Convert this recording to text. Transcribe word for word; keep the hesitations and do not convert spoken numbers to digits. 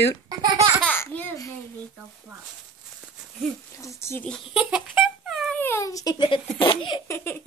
You made me go flop. Kitty.